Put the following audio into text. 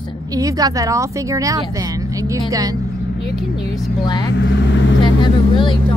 You've got that all figured out then. And you've got. You can use black to have a really dark.